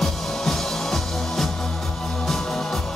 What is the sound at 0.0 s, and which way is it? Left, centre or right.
Music, centre.